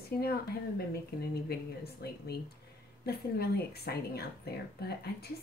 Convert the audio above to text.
You know, I haven't been making any videos lately. Nothing really exciting out there, but I just